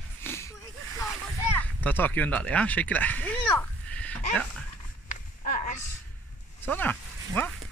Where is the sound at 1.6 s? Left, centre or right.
Centre.